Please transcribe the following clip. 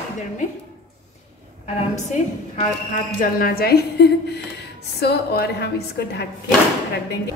इधर में आराम से हाथ जल ना जाए। और हम इसको ढक के रख देंगे।